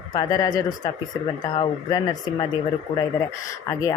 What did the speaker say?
ಪಾದರಾಜರು ಸ್ಥಾಪಿಸಿರುವಂತಹ ಉಗ್ರ ನರಸಿಂಹ ದೇವರು ಕೂಡ ಇದ್ದಾರೆ. ಹಾಗೆ.